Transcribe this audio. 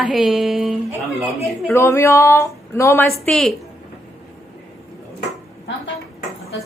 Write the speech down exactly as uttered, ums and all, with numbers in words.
आहे. Romeo, no मस्ती. थांब थांब. आता.